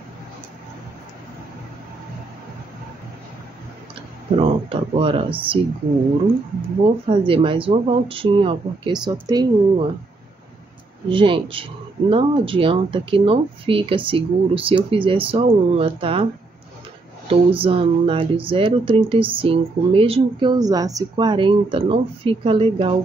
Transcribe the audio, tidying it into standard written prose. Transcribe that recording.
Pronto, agora, ó, seguro. Vou fazer mais uma voltinha, ó, porque só tem uma. Gente, não adianta que não fica seguro se eu fizer só uma, tá? Tô usando nylon 0,35, mesmo que eu usasse 40, não fica legal.